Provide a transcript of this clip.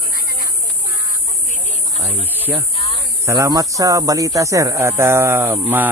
Ay siya. Salamat sa balita, sir. At